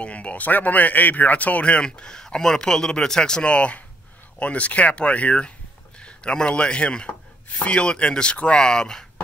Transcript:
Bowling ball. So I got my man Abe here. I told him I'm going to put a little bit of Texanol on this cap right here, and I'm going to let him feel it and describe